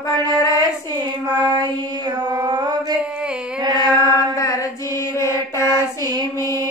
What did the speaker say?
बन रसी माई हो बेड़ा दर्जी बेटा सीमी।